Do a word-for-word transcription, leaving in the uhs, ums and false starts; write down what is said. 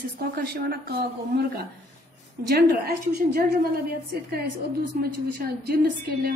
أسۍ کۄکَر چھِ وَنان، کاک گوٚو مُرغا۔ جَنڈَر، اَسہِ چھُ وٕچھُن جَنڈَر مطلب ییٚتَس یِتھ کٔنۍ أسۍ اُردوَس منٛز چھِ وٕچھان جِنس کے۔